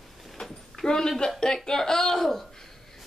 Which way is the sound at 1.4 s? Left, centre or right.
Left.